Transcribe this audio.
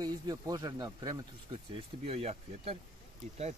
Izbio požar na Premeturskoj cesti, bio je jak vjetar i taj